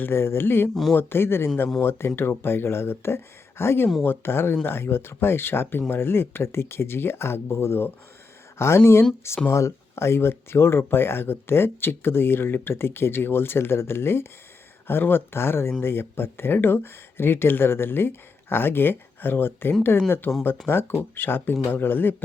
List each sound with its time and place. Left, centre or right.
0.0 s speech: left
8.5 s speech: left